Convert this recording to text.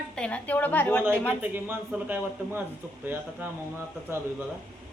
वाटतंय ना, तेवढं भारी वाटतंय. बोलायला घेतं की माणसाला काय वाटतं, माझं चुकतंय. आता कामावून आता चालू आहे बघा.